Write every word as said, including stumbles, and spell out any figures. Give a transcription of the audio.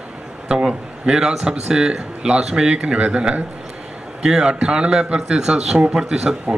तो मेरा सबसे लास्ट में एक निवेदन है कि अट्ठानवे प्रतिशत सौ प्रतिशत।